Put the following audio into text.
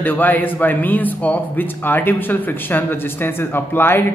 Device by means of which artificial friction resistance is applied.